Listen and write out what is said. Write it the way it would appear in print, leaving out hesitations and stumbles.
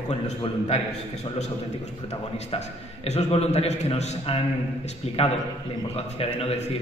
Con los voluntarios, que son los auténticos protagonistas. Esos voluntarios que nos han explicado la importancia de no decir.